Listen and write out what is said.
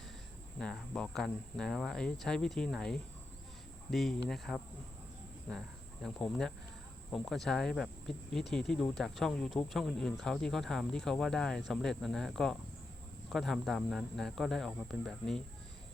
นะบอกกันนะว่าใช้วิธีไหน ดีนะครับ นะอย่างผมเนี่ย ผมก็ใช้แบบวิธีที่ดูจากช่อง YouTube ช่องอื่นๆเขาที่เขาทำที่เขาว่าได้สำเร็จนะก็ทำตามนั้นนะก็ได้ออกมาเป็นแบบนี้